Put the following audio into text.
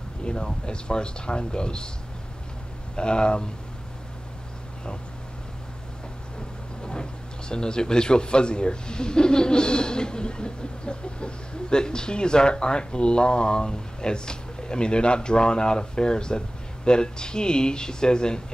You know, as far as time goes. Oh. So but it's real fuzzy here. That teas aren't long as, I mean, they're not drawn out affairs. That a tea, she says, in